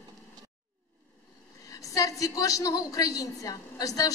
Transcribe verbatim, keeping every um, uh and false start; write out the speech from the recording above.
В серці кожного українця аж завжди.